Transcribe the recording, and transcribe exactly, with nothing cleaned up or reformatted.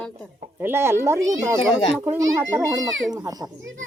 ಎಲ್ಲ ಎಲ್ಲರಿಗೂ ಗಂಡ್ಸು ಮಕ್ಳಿಗೂ ಹಾಕ್ತಾರೆ, ಹೆಣ್ಮಕ್ಳಿಗೂ ಹಾಕ್ತಾರೆ.